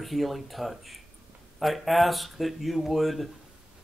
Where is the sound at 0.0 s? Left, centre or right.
Centre.